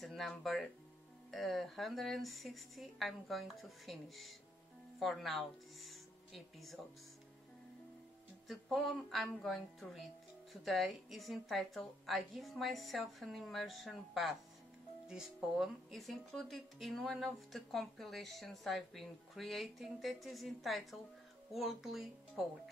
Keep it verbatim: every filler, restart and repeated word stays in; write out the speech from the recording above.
The number uh, one hundred sixty, I'm going to finish for now these episodes. The poem I'm going to read today is entitled I Give Myself an Immersion Bath. This poem is included in one of the compilations I've been creating that is entitled Worldly Poetry.